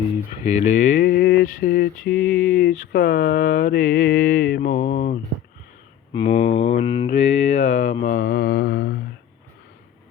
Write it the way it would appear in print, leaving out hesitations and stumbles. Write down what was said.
ফেলে এসেছিস কারে মন, মন রে আমার।